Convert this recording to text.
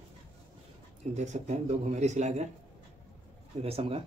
देख सकते हैं दो घुमेरी सिला गया रेशम का।